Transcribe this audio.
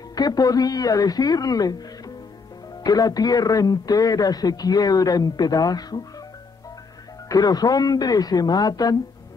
¿Qué podía decirles? Que la tierra entera se quiebra en pedazos, que los hombres se matan.